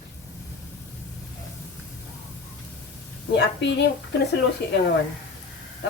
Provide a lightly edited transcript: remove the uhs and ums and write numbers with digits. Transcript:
Ni api ni kena slow sikit kawan-kawan.